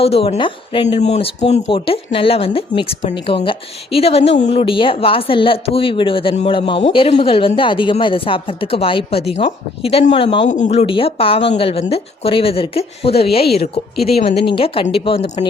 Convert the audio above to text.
ஒன்றா 2-3 ஸ்பூன் போட்டு நல்லா வந்து மிக்ஸ் பண்ணிக்கோங்க. இதை வந்து உங்களுடைய வாசலில் தூவி விடுவதன் மூலமாகவும் எறும்புகள் வந்து அதிகமாக இதை சாப்பிட்றதுக்கு வாய்ப்பு அதிகம். இதன் மூலமாகவும் உங்களுடைய பாவங்கள் வந்து குறைவதற்கு உதவியாக இருக்கும். இதையும் வந்து நீங்கள் கண்டிப்பாக வந்து பண்ணி.